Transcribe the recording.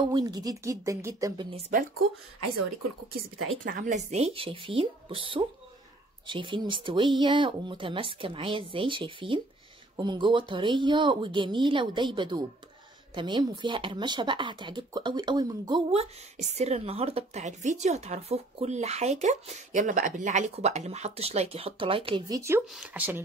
مكون جديد جدا جدا بالنسبة لكم. عايزه اوريكم الكوكيز بتاعتنا عامله إزاي. شايفين؟ بصوا، شايفين مستوية ومتماسكه معايا إزاي، شايفين؟ ومن جوه طرية وجميلة ودايبه دوب، تمام، وفيها قرمشه بقى هتعجبكم قوي قوي من جوه. السر النهارده بتاع الفيديو هتعرفوه كل حاجة. يلا بقى بالله عليكم بقى اللي ما حطش like يحط like للفيديو عشان.